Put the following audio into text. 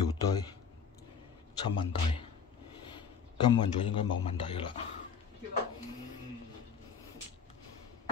條隊出問題，更換咗應該冇問題㗎啦。